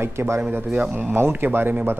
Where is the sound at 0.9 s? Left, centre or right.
Right.